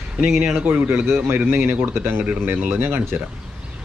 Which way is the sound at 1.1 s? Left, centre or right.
Right.